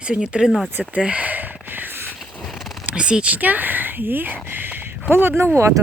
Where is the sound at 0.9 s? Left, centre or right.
Right.